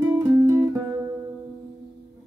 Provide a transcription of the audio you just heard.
(no speech)